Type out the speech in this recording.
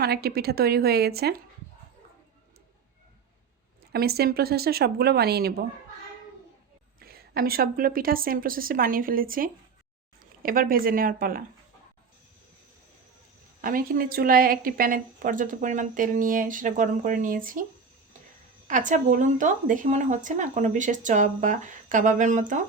আমার একটি পিঠা তৈরি হয়ে গেছে। আমি সেম প্রসেসে সবগুলো বানিয়ে নেব। আমি সবগুলো পিঠা সেম প্রসেসে বানিয়ে ফেলেছি। এবার ভেজে নেওয়ার পালা। আমি এখানে চুলায় একটি প্যানে পর্যাপ্ত পরিমাণ তেল নিয়ে সেটা গরম করে নিয়েছি। আচ্ছা বলুন তো, দেখে মনে হচ্ছে না কোনো বিশেষ চপ বা কাবাবের মতো?